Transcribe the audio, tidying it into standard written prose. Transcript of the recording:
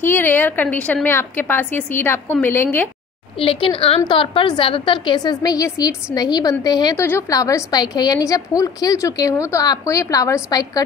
ही rare condition में आपके पास ये सीड आपको मिलेंगे, लेकिन आमतौर पर ज़्यादातर केसेस में ये सीड्स नहीं बनते हैं। तो जो फ्लावर स्पाइक है, यानी जब फूल खिल चुके हों तो आपको ये flower spike cut